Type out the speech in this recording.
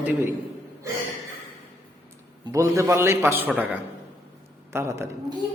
দিবেই, বলতে পারলেই 500 টাকা। তাড়াতাড়ি।